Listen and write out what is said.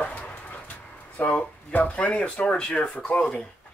So you got plenty of storage here for clothing.